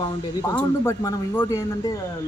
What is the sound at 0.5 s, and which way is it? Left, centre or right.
A man's voice, centre.